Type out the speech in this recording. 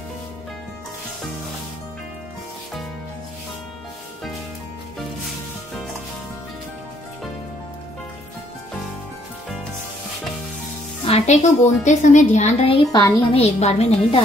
आटे को गूंदते समय ध्यान रहे कि पानी हमें एक बार में नहीं डालना।